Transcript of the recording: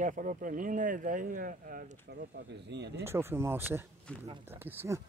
Ela falou pra mim, né? Daí ela falou pra vizinha ali. Deixa eu filmar você daqui assim, ó.